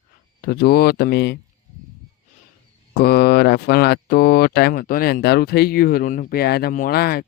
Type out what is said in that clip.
તો જુઓ તમે, રાઇફલ આજ તો ટાઈમ હતો ને અંધારું થઈ ગયું હતું. રોનકભાઈ આવ્યા હતા મોડા.